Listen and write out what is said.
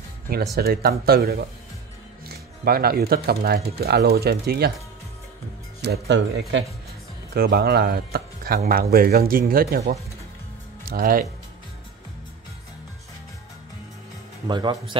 Nghĩa là series 84 đấy các bác. Bác nào yêu thích cặp này thì cứ alo cho em Chiến nhá. Đẹp từ ok. Cơ bản là tất hàng mạng về gần zin hết nha các bác. Đấy. Mời các bác cùng xem.